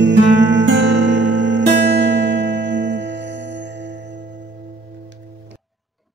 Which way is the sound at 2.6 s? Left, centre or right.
Right.